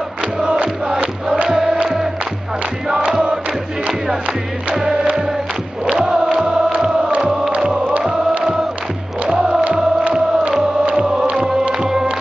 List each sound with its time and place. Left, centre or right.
0.8 s music: right
1.5 s choir: centre
5.9 s choir: right
10.9 s music: right
11.8 s music: centre